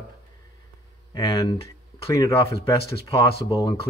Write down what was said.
And clean it off as best as possible.